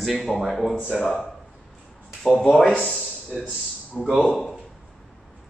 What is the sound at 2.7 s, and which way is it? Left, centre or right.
Speech, left.